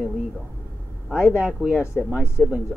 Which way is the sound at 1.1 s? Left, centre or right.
Centre.